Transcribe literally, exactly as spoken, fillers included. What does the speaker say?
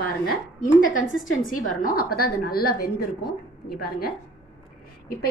பாருங்க, இந்த கன்சிஸ்டன்சி வரணும். அப்பதான் அது நல்லா வெந்திருக்கும். இங்கே பாருங்க, இப்போ.